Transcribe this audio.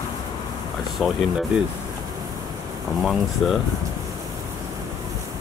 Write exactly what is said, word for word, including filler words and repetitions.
I saw him like this amongst the.